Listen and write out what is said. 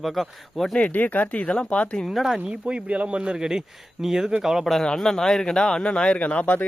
பக்கம். உடனே டே கார்த்தி இதெல்லாம் பார்த்து என்னடா நீ போய் இப்படியெல்லாம் பண்ணிருக்கடி, நீ எதுக்கும் கவலைப்படாத, அண்ணன் நான் இருக்கேன்டா, அண்ணன் நான் இருக்கேன், நான் பார்த்து.